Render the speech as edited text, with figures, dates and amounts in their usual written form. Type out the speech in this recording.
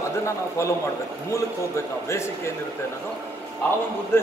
ಅದನ್ನು ನಾವು ಫಾಲೋ ಮಾಡಬೇಕು, ಮೂಲಕ್ಕೆ ಹೋಗ್ಬೇಕು ನಾವು, ಬೇಸಿಕ್ ಏನಿರುತ್ತೆ ಅನ್ನೋದು ಆ ಒಂದು ಉದ್ದೇಶ.